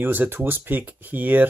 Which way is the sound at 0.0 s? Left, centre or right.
Right.